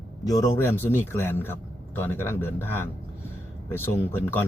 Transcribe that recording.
อยู่โรงแรมซุนี่แกรนด์ครับ ตอนนี้กำลังเดินทาง ไปส่งเพิ่นก่อน